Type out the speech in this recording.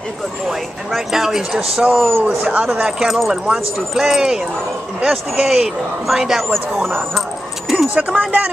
A good boy. And right now he's just so out of that kennel and wants to play and investigate and find out what's going on, huh? So come on down.